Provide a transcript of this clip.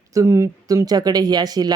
तुमच्याकडे ही अशी.